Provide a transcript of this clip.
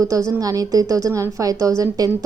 2000 కానీ, 3000 కానీ, 5000, 10.